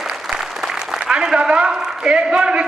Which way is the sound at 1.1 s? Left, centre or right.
Centre.